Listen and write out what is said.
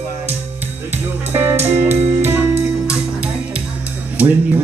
When you.